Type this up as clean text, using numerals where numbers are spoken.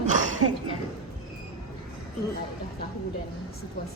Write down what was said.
Dah tahu dan situasi.